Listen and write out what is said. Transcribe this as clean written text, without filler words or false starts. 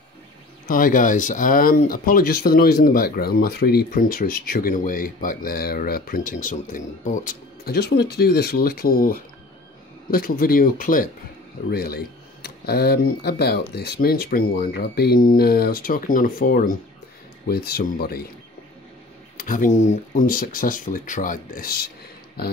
Hi guys, apologies for the noise in the background. My 3D printer is chugging away back there printing something, but I just wanted to do this little video clip really about this mainspring winder. I was talking on a forum with somebody, having unsuccessfully tried this.